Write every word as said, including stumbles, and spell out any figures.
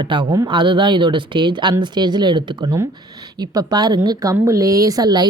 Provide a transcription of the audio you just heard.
ஆகும். அதுதான் இதோட ஸ்டேஜ். அந்த ஸ்டேஜில் எடுத்துக்கணும். இப்போ பாருங்கள், கம்பு லேசாக லைட்.